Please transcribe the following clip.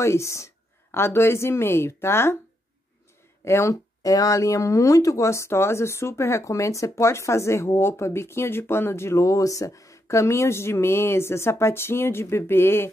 2 a 2,5, tá? É uma linha muito gostosa, eu super recomendo. Você pode fazer roupa, biquinho de pano de louça, caminhos de mesa, sapatinho de bebê.